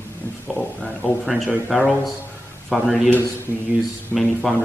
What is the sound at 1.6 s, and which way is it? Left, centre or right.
Speech, centre.